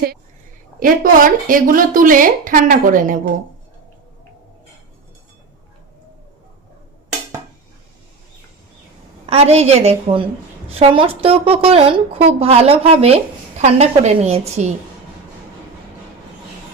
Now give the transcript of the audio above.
এরপর এগুলো তুলে ঠান্ডা করে নেব। আর এই যে দেখুন, সমস্ত উপকরণ খুব ভালোভাবে ঠান্ডা করে নিয়েছি।